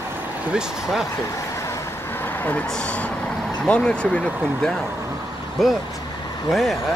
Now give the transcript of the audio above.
There is traffic and it's monitoring up and down, but where